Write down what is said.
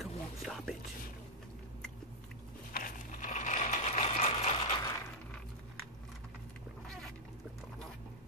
Won't stop itching.